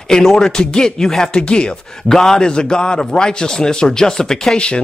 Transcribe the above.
In order to get, you have to give. God is a God of righteousness or justification.